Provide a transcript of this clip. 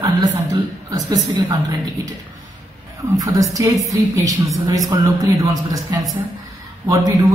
Unless until specifically contraindicated. For the stage 3 patients, otherwise called locally advanced breast cancer, what we do